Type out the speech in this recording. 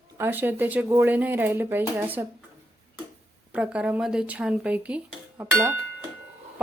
असे त्याचे गोळे नाही राहिले पाहिजे, अशा प्रकारामध्ये छानपैकी आपला.